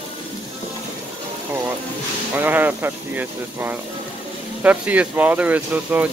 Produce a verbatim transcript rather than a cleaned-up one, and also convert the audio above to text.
Oh, I don't have a Pepsi is this one. Pepsi is water is also.